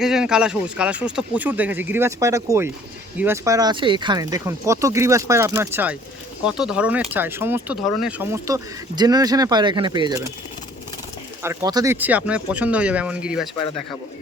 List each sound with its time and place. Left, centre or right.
0.0 s speech: centre
11.4 s speech: centre
13.6 s speech: centre